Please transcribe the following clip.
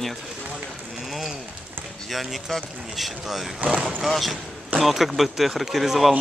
Нет? Ну, я никак не считаю. Игра покажет. Ну вот как бы ты охарактеризовал